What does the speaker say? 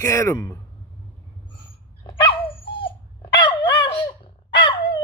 Get him!